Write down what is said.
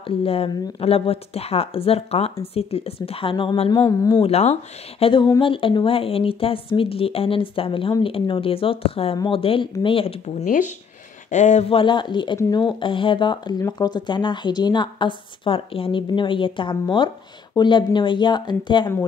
La boîte تاعها زرقاء، نسيت الاسم تاعها، normalement مولا. هذو هما الأنواع يعني تاع السميد اللي أنا نستعملهم، لأنه les autres modèles ما يعجبونيش. Voilà، لأنه هذا المقروط تاعنا راح يجينا أصفر، يعني بنوعيه تاع مور ولا بنوعيه نتاع مولا.